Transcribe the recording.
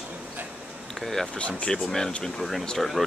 Okay, after some cable management, we're going to start